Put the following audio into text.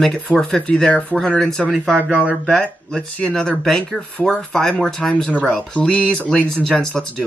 Make it 450 there, $475 bet. Let's see another banker 4 or 5 more times in a row. Please, ladies and gents, let's do